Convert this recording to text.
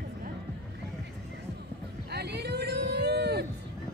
Allez Loulou!